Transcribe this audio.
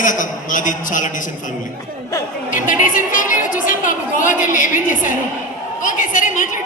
మాది చాలా decent family. ఎంత డీసెంట్ ఫ్యామిలీలో చూసాం బాబు, గోవాకి వెళ్ళి ఏమేం చేశారు. ఓకే, సరే, మాట్లాడు.